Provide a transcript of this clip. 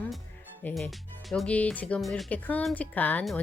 예, 여기 지금 이렇게 큼직한.